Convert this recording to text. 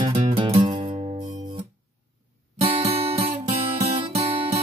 (no speech)